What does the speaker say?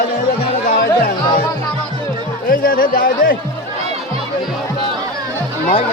এই।